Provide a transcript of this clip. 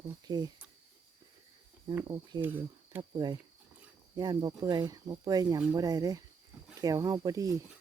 โอเค ยังโอเคอยู่ ถ้าเปื่อย ย่านบ่เปื่อยบ่เปื่อยหยำบ่ได้เลยแขวเฮาบ่ดี